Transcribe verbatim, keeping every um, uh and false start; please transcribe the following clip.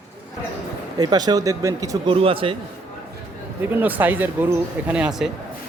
এই পাশেও দেখবেন কিছু গরু আছে, বিভিন্ন সাইজের গরু এখানে আছে।